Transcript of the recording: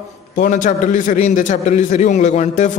போன சாப்டர்லேயும் சரி இந்த சாப்டர்லேயும் சரி உங்களுக்கு வந்துட்டு.